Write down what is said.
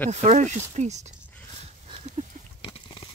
A ferocious beast.